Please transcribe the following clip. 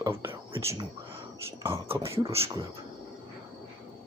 Of the original computer script.